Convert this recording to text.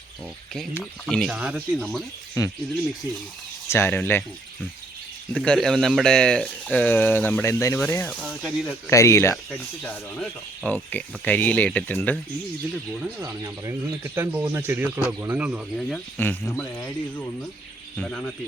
Okay, ഇനി ചാരത്തി നമ്മൾ ഇതിൽ മിക്സ് ചെയ്യുന്നു. ചാരം അല്ലേ? ഇത് നമ്മുടെ എന്താ പറയാ? കരിയില. കരിയില. കരിച്ച ചാരമാണ് കേട്ടോ. ഓക്കെ, അപ്പോൾ കരിയില ഇട്ടിട്ടുണ്ട്. ഇനി ഇതിന്റെ ഗുണങ്ങളാണ് ഞാൻ പറയുന്നത്. ഇതിന് കിട്ടാൻ പോകുന്ന ചെടികൾക്കുള്ള ഗുണങ്ങൾ എന്ന് പറഞ്ഞു കഴിഞ്ഞാൽ നമ്മൾ ആഡ് ചെയ്തത് ഒന്ന് ബനാന.